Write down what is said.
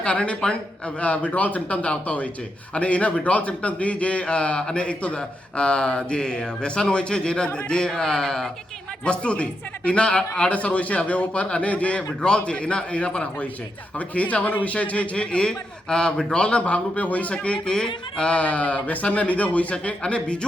કારણે પણ withdrawal symptoms આવતા હોય છે. અને એના વિડ્રોલ સિમ્ટમ્સની જે અને એક તો જે વ્યસન હોય છે, જેના જે વસ્તુથી એના આડઅસર હોય છે અવયવો પર અને જે વિડ્રોલ છે એના પર હોય છે. હવે ખેંચ આવવાનો વિષય છે એ વિડ્રોલના ભાગરૂપે હોઈ શકે કે વ્યસનના લીધે હોઈ શકે અને બીજું.